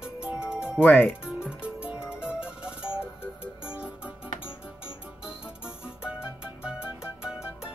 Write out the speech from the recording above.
Wait.